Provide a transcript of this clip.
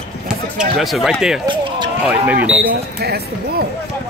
Aggressive right there. Oh, maybe he lost They don't pass the ball.